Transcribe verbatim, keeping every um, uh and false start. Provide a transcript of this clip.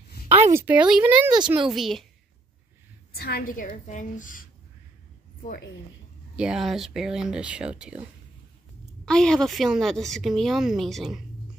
I was barely even in this movie. Time to get revenge for Amy. Yeah, I was barely in this show too. I have a feeling that this is gonna be amazing.